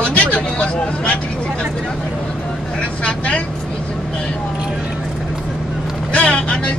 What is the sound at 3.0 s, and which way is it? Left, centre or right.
Speech, left.